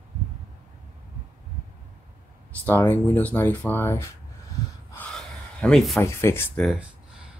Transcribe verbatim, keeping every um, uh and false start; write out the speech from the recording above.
Starting Windows ninety-five. Let me fix this.